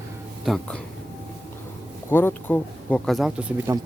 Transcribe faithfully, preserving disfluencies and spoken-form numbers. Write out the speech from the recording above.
Так. Коротко показав, то собі там.